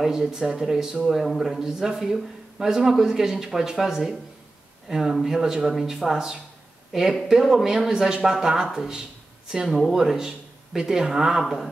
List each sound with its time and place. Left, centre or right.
0.0 s speech: centre